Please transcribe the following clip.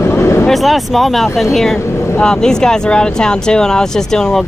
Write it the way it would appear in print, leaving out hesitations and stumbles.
There's a lot of smallmouth in here. These guys are out of town too, and I was just doing a little